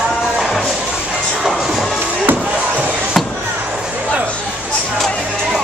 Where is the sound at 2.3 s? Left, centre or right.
Right.